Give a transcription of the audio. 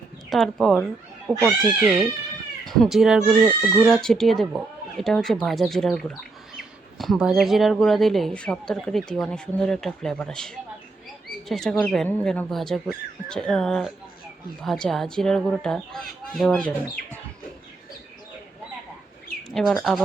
তারপর উপর থেকে জিরার গুঁড়া ছিটিয়ে দেব। এটা হচ্ছে ভাজা জিরার গুঁড়া। ভাজা জিরার গুঁড়া দিলেই সব তরকারিতেই অনেক সুন্দর একটা ফ্লেভার আসে। চেষ্টা করবেন যেন ভাজা জিরার গুঁড়োটা দেওয়ার জন্য। এবার আবার।